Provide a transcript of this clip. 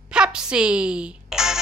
Pepsi.